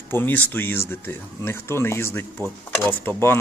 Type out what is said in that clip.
По місту їздити. Ніхто не їздить по автобанам.